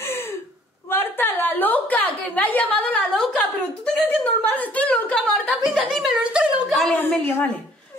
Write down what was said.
Marta, la loca, que me ha llamado la loca, pero tú te crees que es normal, estoy loca, Marta, venga, dímelo, estoy loca. Vale, Amelia, vale.